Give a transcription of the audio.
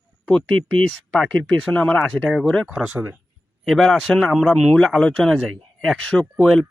প্রতি পিস পাখির পেছনে আমার 80 টাকা করে খরচ হবে। এবার আসেন আমরা মূল আলোচনা যাই। 100 কোয়েল।